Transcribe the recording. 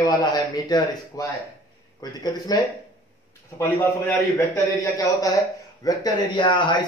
वाला है metre square. कोई दिक्कत इसमें? तो पहली बात समझ आ रही है वेक्टर एरिया क्या होता है। Vector area high.